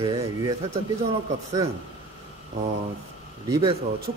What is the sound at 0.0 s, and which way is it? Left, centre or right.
Speech, centre.